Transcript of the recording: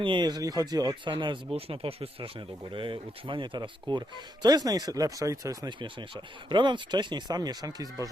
Jeżeli chodzi o cenę zbóż, no poszły strasznie do góry. Utrzymanie teraz kur. Co jest najlepsze i co jest najśmieszniejsze? Robiąc wcześniej sam mieszanki zbożowe,